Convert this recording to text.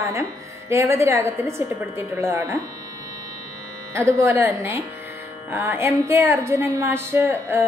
ഗാനം രേവതി രാഗത്തിൽ ചിട്ടപ്പെടുത്തിയിട്ടുള്ളതാണ്. അതുപോലെ തന്നെ MK Arjunan മാഷ്.